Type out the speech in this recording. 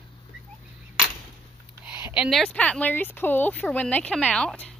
And there's Pat and Larry's pool for when they come out.